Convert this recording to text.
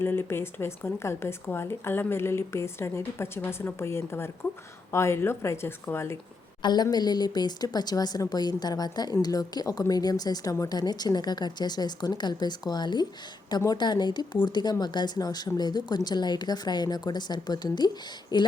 వెల్లుల్లి పేస్ట్ వేసుకొని కలిపేసుకోవాలి. అల్లం వెల్లుల్లి పేస్ట్ అనేది పచ్చివాసన పోయేంత వరకు ఆయిల్లో ఫ్రై చేసుకోవాలి. అల్లం వెల్లుల్లి పేస్ట్ పచ్చివాసన పోయిన తర్వాత ఇందులోకి ఒక మీడియం సైజ్ టమోటాని చిన్నగా కట్ చేసి వేసుకొని కలిపేసుకోవాలి. టమోటా అనేది పూర్తిగా మగ్గాల్సిన అవసరం లేదు, కొంచెం లైట్గా ఫ్రై అయినా కూడా సరిపోతుంది. ఇలా.